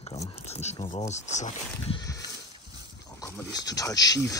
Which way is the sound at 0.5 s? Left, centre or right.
Left.